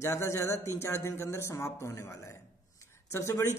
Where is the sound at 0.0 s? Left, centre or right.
Left.